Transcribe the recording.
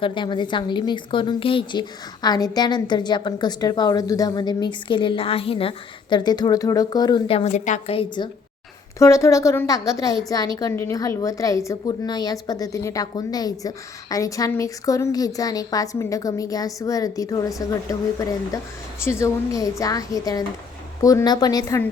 त्यामध्ये चांगली मिक्स करून घ्यायची आणि त्यानंतर जे आपण कस्टर्ड पावडर दुधामध्ये मिक्स केलेलं आहे ना, तर ते थोडं थोडं करून त्यामध्ये टाकायचं. थोडं थोडं करून टाकत राहायचं आणि कंटिन्यू हलवत राहायचं. पूर्ण याच पद्धतीने टाकून द्यायचं आणि छान मिक्स करून घ्यायचं आणि एक 5 मिनटं कमी गॅसवरती थोडंसं घट्ट होईपर्यंत शिजवून घ्यायचं आहे. त्यानंतर पूर्णपणे थंड.